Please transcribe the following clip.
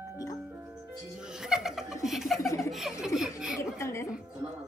이거? 이게 걱정돼서.